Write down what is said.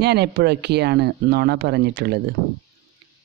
ഞാൻ എപ്പോഴൊക്കെയാണ് നുണ പറഞ്ഞിട്ടുള്ളത്?